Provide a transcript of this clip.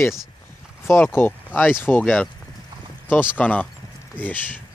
Kész. Falco, Eisvogel, Toscana és